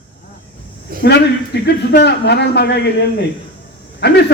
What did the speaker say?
कुणाला तिकीट सुद्धा महाराज मागायला गेलेलं नाही. आम्ही.